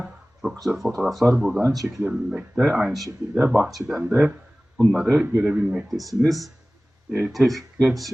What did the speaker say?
Çok güzel fotoğraflar buradan çekilebilmekte. Aynı şekilde bahçeden de bunları görebilmektesiniz. Tevfik Fikret